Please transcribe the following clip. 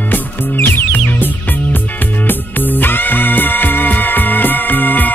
(no speech)